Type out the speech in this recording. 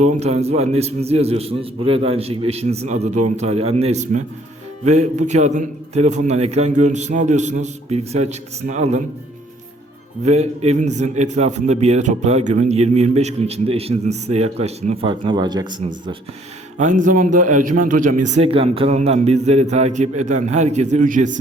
Doğum tarihinizi ve anne isminizi yazıyorsunuz. Buraya da aynı şekilde eşinizin adı, doğum tarihi, anne ismi ve bu kağıdın telefondan ekran görüntüsünü alıyorsunuz. Bilgisayar çıktısını alın ve evinizin etrafında bir yere toprağa gömün. 20-25 gün içinde eşinizin size yaklaştığının farkına varacaksınızdır. Aynı zamanda Ercüment Hocam Instagram kanalından bizleri takip eden herkese ücretsiz